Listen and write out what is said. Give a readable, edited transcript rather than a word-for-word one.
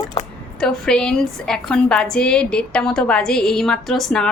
তো ফ্রেন্ডস, এখন বাজে 1:30 মতো বাজে, এইমাত্র স্নান।